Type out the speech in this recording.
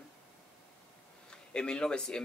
En